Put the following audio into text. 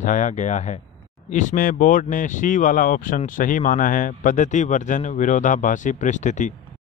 गया है। इसमें बोर्ड ने सी वाला ऑप्शन सही माना है, पद्धति वर्जन विरोधाभासी परिस्थिति।